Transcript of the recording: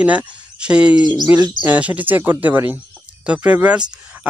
কিনা সেই বিল সেটি চেক করতে পারি। তো প্রিভিয়ার্স,